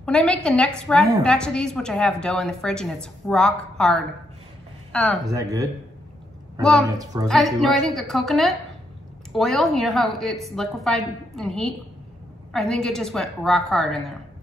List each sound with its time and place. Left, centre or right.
0.0 s a woman's voice: centre
5.2 s speech: centre
6.6 s a woman's voice: centre
6.9 s speech: centre
7.2 s a woman's voice: centre